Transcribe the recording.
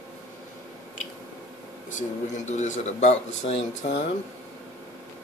Let's see if we can do this at about the same time.